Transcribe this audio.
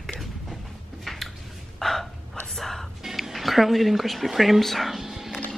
What's up? Currently eating Krispy Kremes.